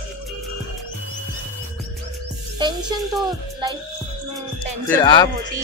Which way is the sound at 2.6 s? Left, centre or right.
Centre.